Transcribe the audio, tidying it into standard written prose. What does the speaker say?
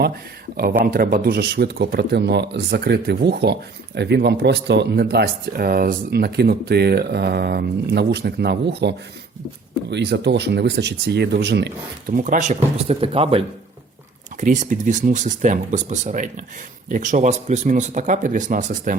Вам треба дуже швидко, оперативно закрити вухо, він вам просто не дасть накинути навушник на вухо із-за того, що не вистачить цієї довжини. Тому краще пропустити кабель крізь підвісну систему безпосередньо. Якщо у вас плюс-мінус така підвісна система,